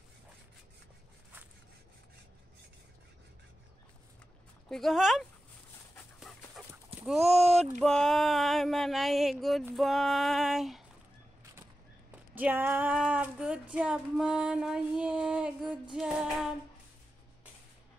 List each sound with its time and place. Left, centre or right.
4.6 s a sound: centre
6.1 s dog: centre
7.0 s clip-clop: centre
7.2 s speech: right
7.8 s a sound: centre
12.4 s female singing: centre